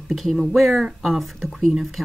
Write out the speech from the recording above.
Became aware of the Queen of